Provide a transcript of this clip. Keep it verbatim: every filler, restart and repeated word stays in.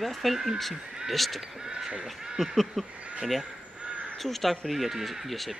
Hvert fald indtil næste gang i hvert fald. Men ja, tusind tak, fordi at I, I har set.